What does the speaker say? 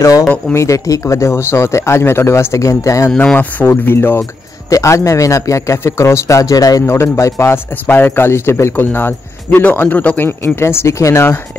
उम्मीद है ठीक वधे होसो। ते अज मैं तुहाडे वास्ते घिन ते आया नवां फूड व्लॉग। ते अज मैं वेना पिया कैफे क्रोस्टा, जेड़ा है नॉर्दर्न बाईपास एस्पायर कॉलेज दे बिल्कुल नाल। जुलो अंदरों तक एंट्रेंस दिखे ना।